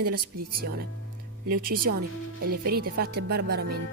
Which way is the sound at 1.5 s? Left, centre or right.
Right.